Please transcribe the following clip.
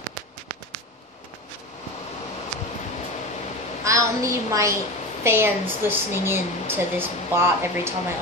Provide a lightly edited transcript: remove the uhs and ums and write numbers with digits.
I don't need my fans listening in to this bot every time I